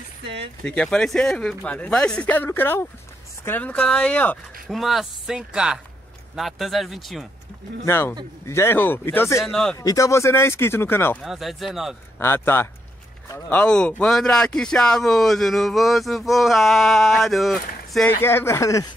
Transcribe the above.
Você quer aparecer? Vai, se inscreve no canal. Se inscreve no canal aí, ó. Uma 100K. Natan 021. Não, já errou. Então você não é inscrito no canal. Não, 019. Ah, tá. Ó o Mandrake chavoso no bolso forrado. Sei que é...